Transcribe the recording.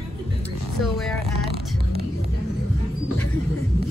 So we're at.